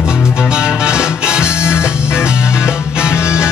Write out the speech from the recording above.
(no speech)